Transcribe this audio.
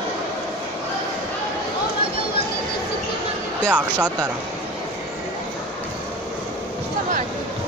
Pe akšatara.